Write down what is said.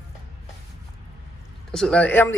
Thật sự là em.